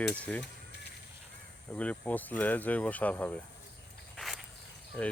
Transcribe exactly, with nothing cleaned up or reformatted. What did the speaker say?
দিয়েছি, এগুলি পচলে জৈব সার হবে। এই।